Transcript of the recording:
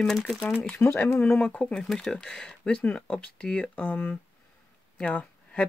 Gegangen. Ich muss einfach nur mal gucken. Ich möchte wissen, ob es die ja,